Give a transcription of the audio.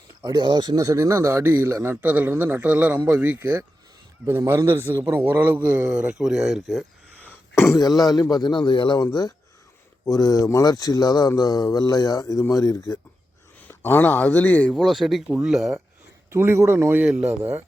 அடி, அதாவது சின்ன செடின்னா அந்த அடி இல்லை, நட்டதுலேருந்து நட்டதெல்லாம் ரொம்ப வீக்கு. இப்போ இந்த மருந்து அடிச்சதுக்கப்புறம் ஓரளவுக்கு ரெக்கவரி ஆகிருக்கு. எல்லாத்துலேயும் பார்த்திங்கன்னா அந்த இலை வந்து ஒரு மலர்ச்சி இல்லாத அந்த வெள்ளையாக இது மாதிரி இருக்குது. ஆனால் அதுலேயே இவ்வளோ செடிக்கு உள்ளே துளி கூட நோயே இல்லாத.